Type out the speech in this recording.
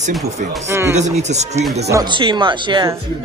Simple things. He doesn't need to scream designer. Not too much, yeah.